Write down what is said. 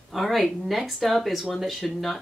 All right, next up is one that should not